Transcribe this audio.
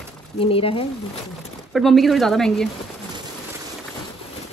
ये मेरा है, बट मम्मी की थोड़ी ज़्यादा महंगी है।